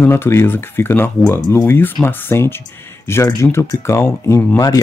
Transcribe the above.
Natureza, que fica na rua Luiz Macente, Jardim Tropical, em Mariá.